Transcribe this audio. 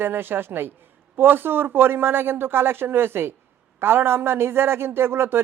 শেষ নাই, প্রচুর পরিমাণে কিন্তু কালেকশন রয়েছে, কারণ আমরা নিজেরা কিন্তু এগুলো তৈরি।